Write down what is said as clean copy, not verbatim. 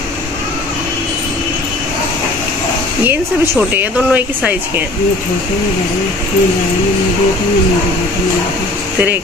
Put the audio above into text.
ये इनसे भी छोटे हैं, दोनों एक ही साइज के हैं। ये छोटे हैं, बड़े, ये बड़े मैंने दिए थे, मैंने दिए थे। फिर एक।